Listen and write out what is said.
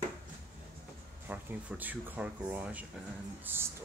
Parking for 2-car garage and